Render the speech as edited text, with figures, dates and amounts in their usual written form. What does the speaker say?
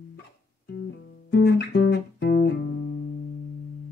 (no speech)